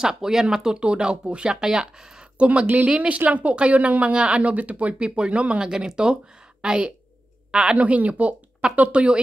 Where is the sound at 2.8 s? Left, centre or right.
Right.